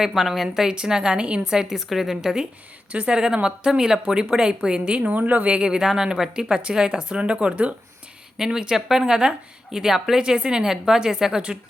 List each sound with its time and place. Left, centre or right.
0.0 s a woman's voice: centre; by 1.5 s right
1.5 s a woman's voice: centre
2.9 s speech: right
3.2 s a woman's voice: centre
8.4 s a woman's voice: centre